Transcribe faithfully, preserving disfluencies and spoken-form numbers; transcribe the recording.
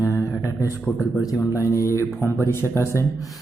Enterprise portal પરથી online એ form ભરી શકાશે.